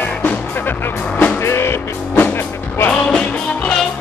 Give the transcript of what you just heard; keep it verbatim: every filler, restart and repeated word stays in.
Dude. Well, we will.